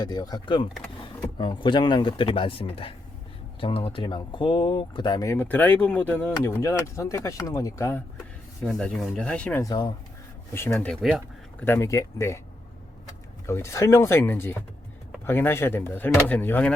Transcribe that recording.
돼요. 가끔 고장난 것들이 많습니다. 고장난 것들이 많고, 그 다음에 뭐 드라이브 모드는 운전할 때 선택하시는 거니까 이건 나중에 운전하시면서 보시면 되고요. 그 다음에 이게 네, 여기 설명서 있는지 확인하셔야 됩니다. 설명서 있는지 확인.